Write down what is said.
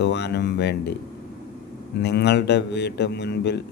ുവാനും വേണ്ടി നിങ്ങളുടെ വീട്ട് മുൻപിൽ.